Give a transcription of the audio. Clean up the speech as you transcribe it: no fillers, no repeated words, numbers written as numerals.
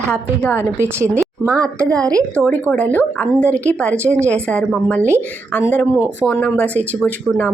హ్యాపీగా అనిపించింది. మా అత్తగారి తోడికోడలు అందరికీ పరిచయం చేశారు మమ్మల్ని. అందరము ఫోన్ నంబర్స్ ఇచ్చిపుచ్చుకున్నాము.